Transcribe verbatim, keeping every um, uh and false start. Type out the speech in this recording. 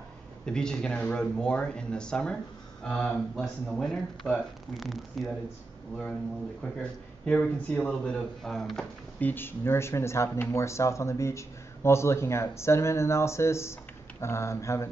The beach is gonna erode more in the summer, um, less in the winter, but we can see that it's eroding a little bit quicker. Here we can see a little bit of um, beach nourishment is happening more south on the beach. I'm also looking at sediment analysis. Um, haven't.